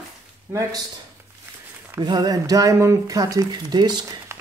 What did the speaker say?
Next, we have a diamond cutting disc.